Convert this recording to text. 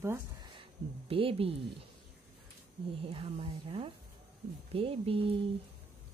Baby, ये है हमारा बेबी।